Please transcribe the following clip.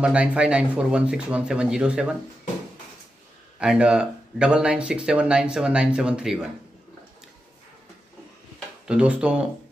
9594161707 and 9967979731। तो दोस्तों,